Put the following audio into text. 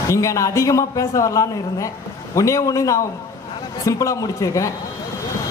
இங்கே நான் அதிகமாக பேச வரலான்னு இருந்தேன். ஒன்றே ஒன்று நான் சிம்பிளாக முடிச்சிருக்கேன்.